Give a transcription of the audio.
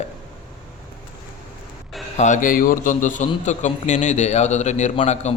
ಹಾಗೆ ಇವ್ರದ್ದೊಂದು ಸ್ವಂತ ಕಂಪ್ನಿನೂ ಇದೆ, ಯಾವುದಂದ್ರೆ ನಿರ್ಮಾಣ ಕಂಪ್ನಿ.